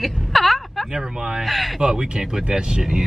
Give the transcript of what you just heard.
Never mind. But we can't put that shit in.